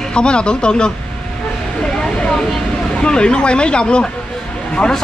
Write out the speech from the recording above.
Không thể nào tưởng tượng được. Nó luyện nó quay mấy vòng luôn.